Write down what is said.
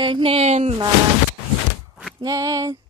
Na, na, na.